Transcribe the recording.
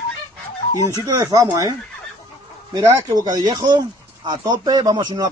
Y un sitio de fama, ¿eh? Mirad qué bocadillejo, a tope, vamos a una.